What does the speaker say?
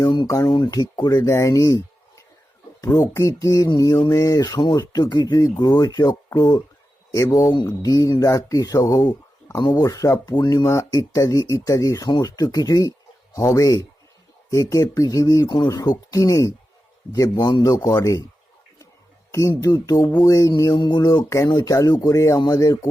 নিয়মকানুন ঠিক করে দেয়নি। প্রকৃতির নিয়মে সমস্ত কিছুই গ্রহচক্র এবং দিন রাত্রি সহ অমাবস্যা, পূর্ণিমা ইত্যাদি ইত্যাদি সমস্ত কিছুই হবে। একে পৃথিবীর কোনো শক্তি নেই যে বন্ধ করে। কিন্তু তবু এই নিয়মগুলো কেন চালু করে আমাদের?